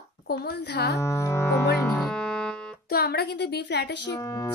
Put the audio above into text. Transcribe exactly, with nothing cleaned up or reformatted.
কোমল ধা, কোমল নি। তো আমরা কিন্তু বি ফ্ল্যাটের।